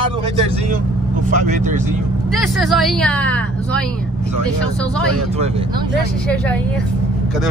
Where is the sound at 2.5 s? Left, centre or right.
Centre.